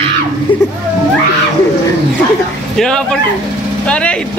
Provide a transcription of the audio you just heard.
यहाँ पर अरे।